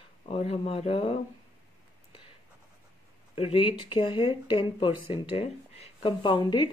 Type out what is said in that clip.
और हमारा रेट क्या है, 10% है, कंपाउंडेड।